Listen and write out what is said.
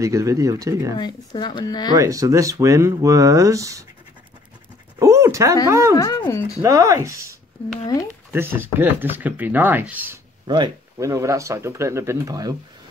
Good video too, yeah. Right, so that one there. Right, so this win was... Ooh, £10! Nice! Nice. This is good. This could be nice. Right, win over that side. Don't put it in the bin pile.